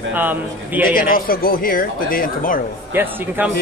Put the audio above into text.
They can also go here today and tomorrow. Yes, you can come.